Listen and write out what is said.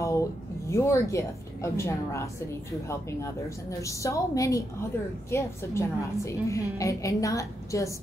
Your gift of generosity through helping others. And there's so many other gifts of generosity, and not just